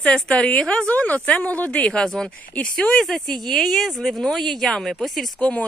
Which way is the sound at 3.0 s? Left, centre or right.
Centre.